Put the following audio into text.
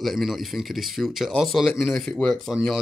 Let me know what you think of this feature. Also, let me know if it works on your